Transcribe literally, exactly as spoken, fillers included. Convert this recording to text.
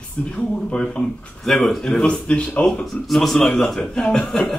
Bürogebäude haben. Sehr gut. Sehr gut. Wusste ich auch. Das musste mal gesagt werden. Ja.